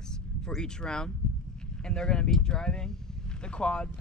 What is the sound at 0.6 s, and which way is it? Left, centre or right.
Speech, centre.